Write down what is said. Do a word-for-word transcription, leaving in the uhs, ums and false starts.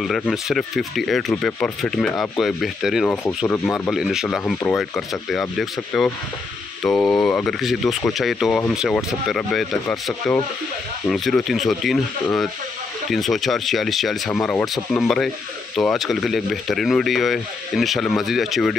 Rate में सिर्फ अट्ठावन रुपये पर फिट में आपको एक बेहतरीन और ख़ूबसूरत मार्बल इंशाअल्लाह हम प्रोवाइड कर सकते हैं। आप देख सकते हो। तो अगर किसी दोस्त को चाहिए तो हमसे व्हाट्सएप पर रब्ता कर सकते हो। ज़ीरो तीन सौ तीन तीन सौ चार छियालीस छियालीस हमारा व्हाट्सअप नंबर है। तो आजकल के लिए एक बेहतरीन वीडियो है। इंशाअल्लाह मज़ीद अच्छी वीडियो।